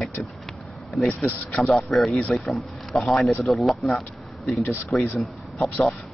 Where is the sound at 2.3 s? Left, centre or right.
Centre.